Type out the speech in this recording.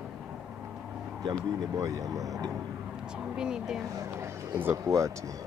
Jambi ni boy ama dem? Chambi ni dem. Anza kuwa ati.